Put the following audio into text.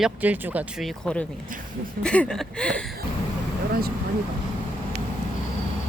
전력 질주가 주의 걸음이야. 11시 반이다.